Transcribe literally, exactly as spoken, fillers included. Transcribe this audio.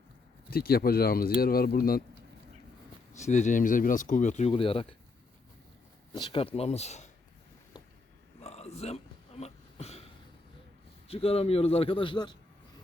Tik yapacağımız yer var. Buradan sileceğimize biraz kuvvet uygulayarak çıkartmamız lazım ama çıkaramıyoruz arkadaşlar.